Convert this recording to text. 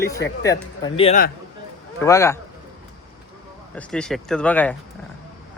शेकत्यात, थंडी आहे ना. हे बघा कसली शेकत्यात बघा.